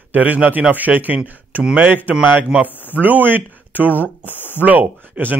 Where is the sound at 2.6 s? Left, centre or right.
Left.